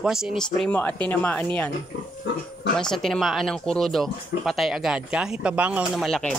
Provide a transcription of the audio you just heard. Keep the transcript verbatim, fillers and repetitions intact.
Once in-spray mo at tinamaan yan, once na tinamaan ng kurudo, patay agad. Kahit pabangaw na malaki.